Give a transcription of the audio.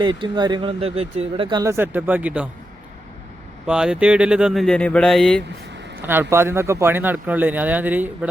ലൈറ്റും കാര്യങ്ങളും എന്തൊക്കെ വെച്ച് ഇവിടെ നല്ല സെറ്റപ്പ് ആക്കിട്ടോ. അപ്പോൾ ആദ്യത്തെ വീഡിയോയിൽ ഇതൊന്നുമില്ല. ഇനി ഇവിടെ ഈ നടപ്പാതി നിന്നൊക്കെ പണി നടക്കണുള്ളൂ. ഇനി അതേമാതിരി ഇവിടെ.